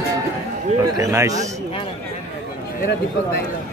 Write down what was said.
Okay, nice.